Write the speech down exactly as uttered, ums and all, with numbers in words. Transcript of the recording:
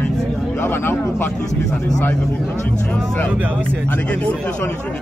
You have an ample parking space and a sizable kitchen to yourself. And again, the location is unique.